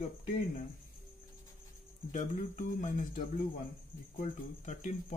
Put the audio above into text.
Obtain W2 minus W1 equal to 13.